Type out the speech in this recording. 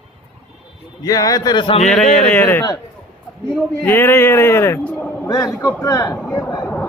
ये आए तेरे सामने। ये रहे, ये रहे, ये रहे, ये रहे, ये रहे, ये रहे। वे हेलीकॉप्टर है।